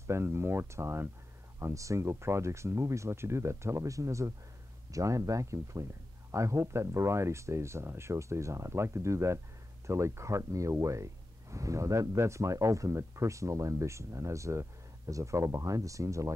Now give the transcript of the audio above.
Spend more time on single projects, and movies let you do that. Television is a giant vacuum cleaner. I hope that variety show stays on. I'd like to do that till they cart me away. You know, that's my ultimate personal ambition. And as a fellow behind the scenes, I like